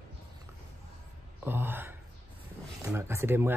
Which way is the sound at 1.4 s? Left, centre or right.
Centre.